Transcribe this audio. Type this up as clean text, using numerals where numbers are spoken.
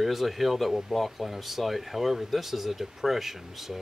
There is a hill that will block line of sight. However, this is a depression, so.